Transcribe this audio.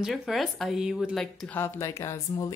First, I would like to have like a small